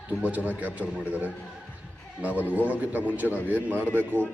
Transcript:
ತುಂಬ ಚೆನ್ನಾಗಿ ಕ್ಯಾಪ್ಚರ್ ಮಾಡಿದ್ದಾರೆ. ನಾವಲ್ಲಿ ಹೋಗೋಕ್ಕಿಂತ ಮುಂಚೆ ನಾವು ಏನು ಮಾಡಬೇಕು.